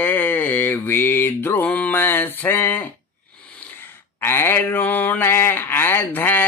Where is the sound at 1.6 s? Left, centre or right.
Left.